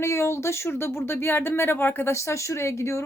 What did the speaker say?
Yolda şurada burada bir yerde merhaba arkadaşlar şuraya gidiyorum.